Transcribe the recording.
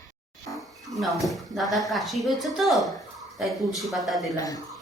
নাও, দাদার কাশি হয়েছে তো, তাই তুলসী পাতা দিলাম।